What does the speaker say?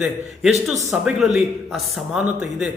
ಎಷ್ಟು ಸಭೆಗಳಲ್ಲಿ ಆ ಸಮಾನತೆ ಇದೆ?